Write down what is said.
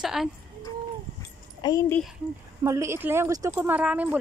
Saan? Ay, hindi. Maliit lang yan. Gusto ko maraming.